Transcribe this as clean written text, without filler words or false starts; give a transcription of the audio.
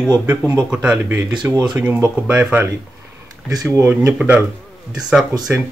Woo bépp mbokk taalibe yi, di si woo suñu mbokk Baay Faal yi, di si woo ñëpp daal, di sàkku seen.